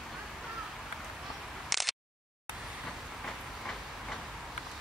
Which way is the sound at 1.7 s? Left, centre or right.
Centre.